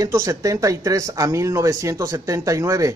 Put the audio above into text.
1973 a 1979.